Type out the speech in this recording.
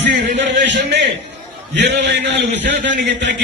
Reservation ని 24% తగ్గి.